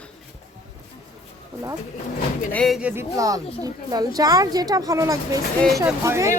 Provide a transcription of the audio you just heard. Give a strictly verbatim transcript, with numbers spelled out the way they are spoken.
গোলাপ। এই যে ডিপ লাল। ডিপ লাল, যার যেটা ভালো লাগবে স্ক্রিনশট দিবেন।